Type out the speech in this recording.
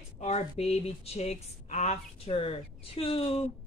Our baby chicks after 2.